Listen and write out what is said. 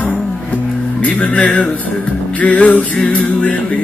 And even if it kills you in the